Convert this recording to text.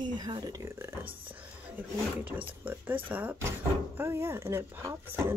How to do this. I think you just flip this up. Oh yeah, and it pops in.